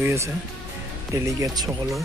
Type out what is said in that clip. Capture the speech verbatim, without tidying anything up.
আছে ডেলিগেটসকলৰ।